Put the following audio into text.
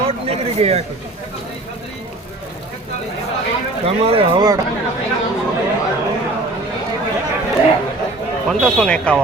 નીકળી ગઈ આખી. તમારે હવા. 1551.